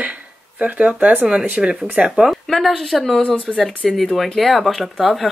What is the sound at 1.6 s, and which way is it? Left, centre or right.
Speech, centre.